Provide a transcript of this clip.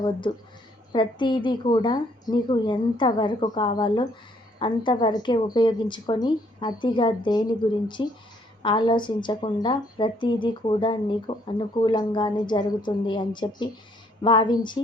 వద్దు. ప్రతీది కూడా నీకు ఎంతవరకు కావాలో అంతవరకే ఉపయోగించుకొని అతిగా దేని గురించి ఆలోచించకుండా ప్రతీది కూడా నీకు అనుకూలంగానే జరుగుతుంది అని చెప్పి భావించి.